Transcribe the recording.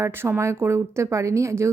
But সময় করে উঠতে পারিনি। যেহেতু।